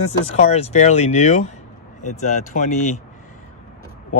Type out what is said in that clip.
Since this car is fairly new, it's a 21